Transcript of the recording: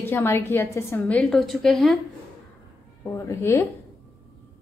देखिए हमारे घी अच्छे से मेल्ट हो चुके हैं और ये।